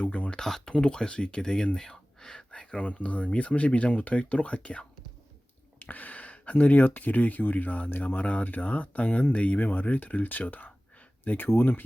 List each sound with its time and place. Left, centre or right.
0.0 s a sound: left
0.3 s speech: centre
0.6 s speech: left
2.7 s speech: left
5.8 s speech: left
11.3 s speech: left